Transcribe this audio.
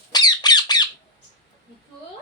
Mithu.